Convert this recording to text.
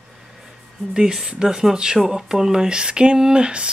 This does not show up on my skin.